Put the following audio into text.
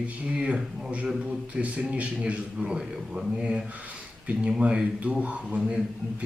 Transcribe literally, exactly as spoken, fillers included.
Які може бути сильніші, ніж зброя. Вони піднімають дух, вони.